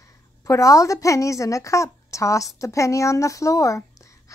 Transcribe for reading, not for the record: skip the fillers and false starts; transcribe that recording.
Put all the pennies in a cup. Toss the penny on the floor.